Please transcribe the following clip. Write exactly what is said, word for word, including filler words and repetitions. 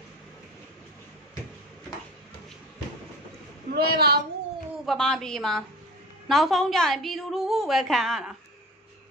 မလွယ်ပါဘူးဗမာပြည်မှာနောက်ဆုံးကျရင်ပြည်သူလူထုပဲခံရတာ။